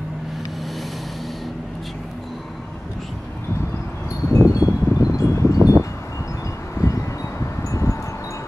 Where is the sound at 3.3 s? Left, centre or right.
Left.